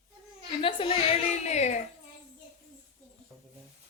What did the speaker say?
ಇನ್ನೊಂದ್ಸಲ ಹೇಳಿ ಇಲ್ಲಿ.